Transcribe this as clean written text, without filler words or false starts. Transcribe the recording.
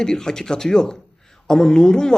Bir hakikati yok. Ama nurun